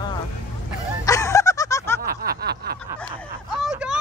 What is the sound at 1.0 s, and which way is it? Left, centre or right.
Music, centre.